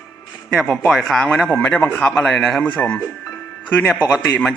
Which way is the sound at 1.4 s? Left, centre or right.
Left.